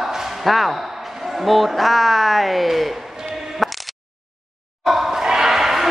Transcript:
Nào, 1 2.